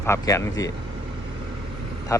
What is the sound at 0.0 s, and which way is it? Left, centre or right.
Speech, centre.